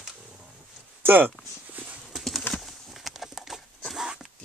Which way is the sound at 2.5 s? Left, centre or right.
Centre.